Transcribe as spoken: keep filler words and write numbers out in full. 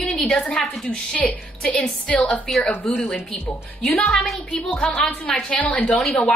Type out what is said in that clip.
Community doesn't have to do shit to instill a fear of voodoo in people. You know how many people come onto my channel and don't even watch